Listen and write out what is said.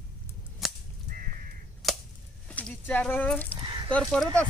बिचार तर परत.